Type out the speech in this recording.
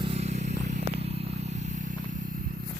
(no speech)